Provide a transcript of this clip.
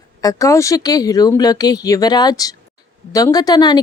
కౌశికి రూమ్లోకి యువరాజ్ దొంగతనానికి.